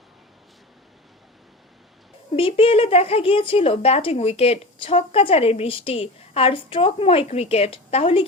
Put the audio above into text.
বিপিএলে দেখা গিয়েছিল ব্যাটিং উইকেট, ছক্কা চারের বৃষ্টি আর স্ট্রোকময় ক্রিকেট। তাহলে।